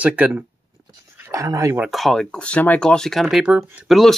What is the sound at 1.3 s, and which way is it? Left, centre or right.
Speech, right.